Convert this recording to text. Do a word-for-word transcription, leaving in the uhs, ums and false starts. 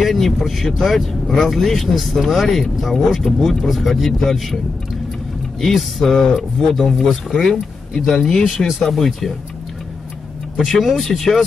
Просчитать различные сценарии того, что будет происходить дальше. И с вводом войск в Крым, и дальнейшие события. Почему сейчас